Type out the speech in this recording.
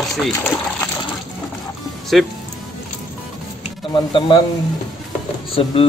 Bersih. Sip. Teman-teman, sebelum